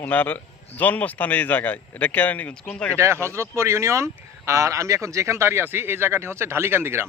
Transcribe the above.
ওনার জন্মস্থান এই জায়গায়, এটা কেরানীগঞ্জ কোন জায়গায়? এটা হযরতপুর ইউনিয়ন। আর আমি এখন যেখানে দাঁড়িয়ে আছি এই জায়গাটি হচ্ছে ঢালিকান্দি গ্রাম।